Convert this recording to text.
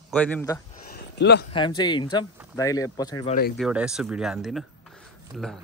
गइदिउँ त। ल हामी चाहिँ हिँड्छौँ, दाइले पछाडिबाट एक दुईवटा यसो भिडियो हानिदिनु। ल।